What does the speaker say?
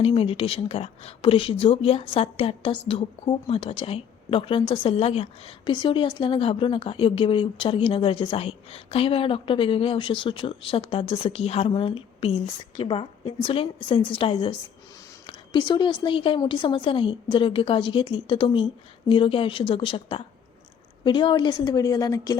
आणि मेडिटेशन करा. पुरेशी झोप घ्या. 7 ते 8 तास झोप खूप महत्त्वाची आहे. डॉक्टरांचा सल्ला घ्या. PCOD असल्यानं घाबरू नका. योग्य वेळी उपचार घेणं गरजेचं आहे. काही वेळा डॉक्टर वेगवेगळे औषध सुचवू शकतात, जसं की हार्मोनल पिल्स किंवा इन्सुलिन सेन्सिटायझर्स. PCOD असणं ही काही मोठी समस्या नाही. जर योग्य काळजी घेतली तर तुम्ही निरोगी आयुष्य जगू शकता. व्हिडिओ आवडली असेल तर व्हिडिओला नक्की.